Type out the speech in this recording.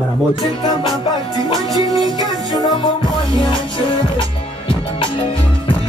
Mara moja. Mabati wachini kesho na.